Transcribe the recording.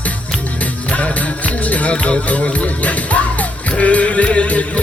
날이 지나고 보니 그래도.